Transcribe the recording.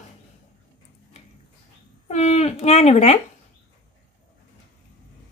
ഞാനിവിടെ